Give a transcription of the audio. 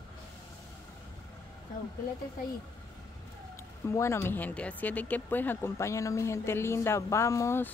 ¿Qué letra está ahí? Bueno, mi gente, así es de que pues acompáñanos, mi gente linda. Vamos.